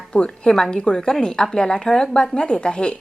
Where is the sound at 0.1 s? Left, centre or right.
Left.